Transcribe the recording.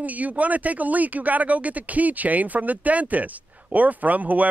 You want to take a leak, you got to go get the keychain from the dentist or from whoever.